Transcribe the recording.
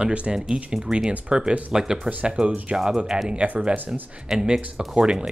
Understand each ingredient's purpose, like the Prosecco's job of adding effervescence, and mix accordingly.